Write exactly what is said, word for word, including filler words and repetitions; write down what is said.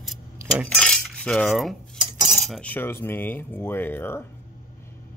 Okay, so that shows me where.